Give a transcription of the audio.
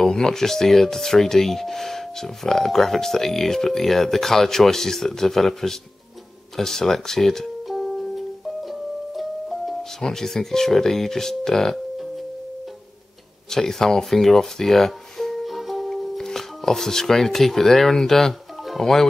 Not just the 3D sort of graphics that are used, but the colour choices that the developers have selected. So once you think it's ready, you just take your thumb or finger off the screen, keep it there, and away we